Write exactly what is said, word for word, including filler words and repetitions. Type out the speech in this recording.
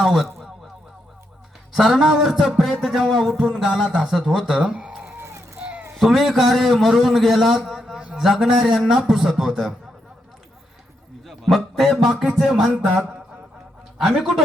आहोत. सरणावरच प्रेत जेव्हा उठून गालात हसत होत, तुम्ही कारे मरून गेलात, जगणाऱ्यांना पुसत होत. मग ते बाकीचे म्हणतात, आम्ही कुठं?